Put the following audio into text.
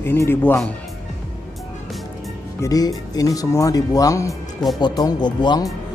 Ini dibuang. Jadi ini semua dibuang, gua potong, gua buang.